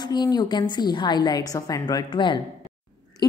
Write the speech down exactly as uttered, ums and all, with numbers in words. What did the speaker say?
Screen you can see highlights of Android twelve.